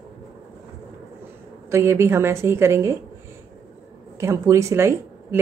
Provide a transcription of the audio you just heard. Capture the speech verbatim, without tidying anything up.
तो ये भी हम ऐसे ही करेंगे कि हम पूरी सिलाई।